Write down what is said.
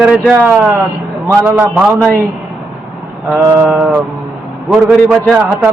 शेतकऱ्याच्या मालाला भाव नाही, गोरगरिबाच्या हाताला.